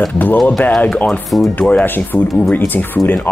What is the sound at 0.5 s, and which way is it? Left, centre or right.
Speech, left.